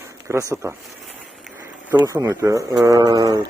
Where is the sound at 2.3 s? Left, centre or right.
Right.